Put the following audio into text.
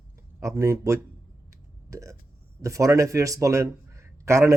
আপনি foreign affairs বলেন, current.